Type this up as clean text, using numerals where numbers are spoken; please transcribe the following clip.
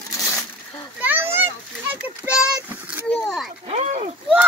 That one is the best one.